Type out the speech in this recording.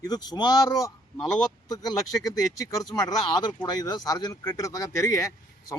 ಇದಕ್ಕೆ ಸುಮಾರು 40 ಲಕ್ಷಕ್ಕಿಂತ ಹೆಚ್ಚಿಗೆ ಖರ್ಚು ಮಾಡ್ರ. ಆದ್ರೂ ಕೂಡ ಇದು ಸಾರ್ವಜನಿಕ ಕಟ್ಟಿರ್ತಕ್ಕಂಥ ತೆರಿಗೆ.